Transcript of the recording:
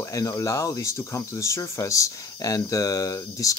And allow this to come to the surface and